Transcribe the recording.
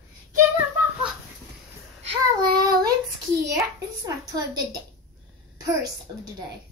Get a ball. Hello, it's Kiera. This is my toy of the day. Purse of the day.